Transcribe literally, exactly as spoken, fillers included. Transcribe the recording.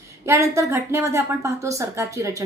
यानंतर घटनेमध्ये आपण पाहतो सरकारची रचना.